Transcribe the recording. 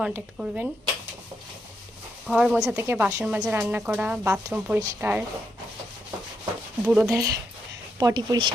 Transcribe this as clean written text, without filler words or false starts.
Contact করবেন। ঘর মোছা থেকে বাসন মাজা, রান্না করা, বাথরুম পরিষ্কার, বুড়োদের পটি পরিষ্কার।